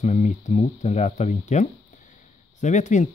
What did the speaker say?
Som är mitt emot den räta vinkeln. Sen vet vi inte.